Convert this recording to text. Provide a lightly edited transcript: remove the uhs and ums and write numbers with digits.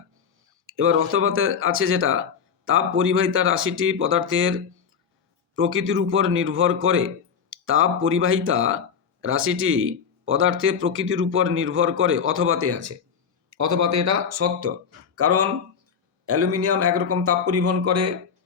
এবার অথবাতে আছে যেটা, তাপ পরিবাহিতা রাশিটি পদার্থের প্রকৃতির উপর নির্ভর করে। তাপ পরিবাহিতা রাশিটি পদার্থের প্রকৃতির উপর নির্ভর করে, অথবাতে আছে। অথবাতে এটা সত্য, কারণ অ্যালুমিনিয়াম একরকম তাপ পরিবহন করে।